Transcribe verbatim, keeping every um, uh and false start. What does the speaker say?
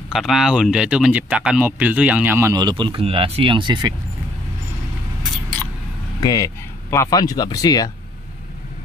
Karena Honda itu menciptakan mobil tuh yang nyaman walaupun generasi yang Civic. Oke, plafon juga bersih ya.